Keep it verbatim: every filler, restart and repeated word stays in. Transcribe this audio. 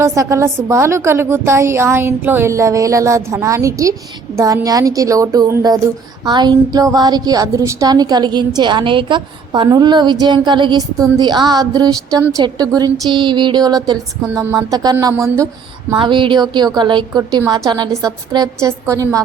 సకల శుభాలు కలుగుతాయి. ఆ ఇంట్లో ఎల్లవేళలా ధనానికి ధాన్యానికి లోటు ఉండదు. ఆ ఇంట్లో వారికి అదృష్టాన్ని కలిగించే అనేక పనుల్లో విజయం కలిగిస్తుంది. ఆ అదృష్టం చెట్టు గురించి ఈ వీడియోలో తెలుసుకుందాం. అంతకన్నా ముందు మా వీడియోకి ఒక లైక్ కొట్టి మా ఛానల్ని సబ్స్క్రైబ్ చేసుకొని మా.